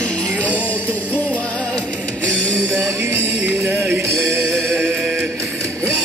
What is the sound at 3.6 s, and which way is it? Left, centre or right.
Music, right.